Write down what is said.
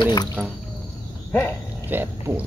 Ringkang. Cepu.